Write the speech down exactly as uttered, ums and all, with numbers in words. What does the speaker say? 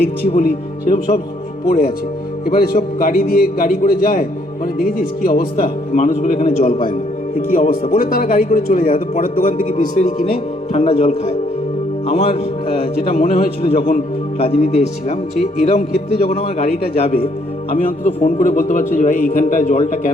দেখছি বলি, সেরকম সব পড়ে আছে। এবারে সব গাড়ি দিয়ে গাড়ি করে যায়, মানে দেখেছিস কি অবস্থা, মানুষগুলো এখানে জল পায় না, এ কী অবস্থা বলে তারা গাড়ি করে চলে যায়, হয়তো পরের দোকান থেকে বিসলেরি কিনে ঠান্ডা জল খায়। আমার যেটা মনে হয়েছিল যখন রাজনীতিতে এসেছিলাম যে এরম ক্ষেত্রে যখন আমার গাড়িটা যাবে, আমি অন্তত ফোন করে বলতে পারছি যে ভাই এইখানটায় জলটা কেন।